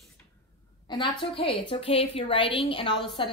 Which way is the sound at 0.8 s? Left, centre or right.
Centre.